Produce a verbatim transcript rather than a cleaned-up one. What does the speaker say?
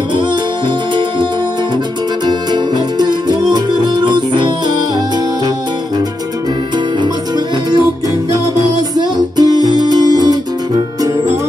Ahora tengo que renunciar. Lo más bello que jamás sentí. Pero